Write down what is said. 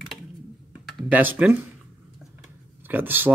Bespin. It's got the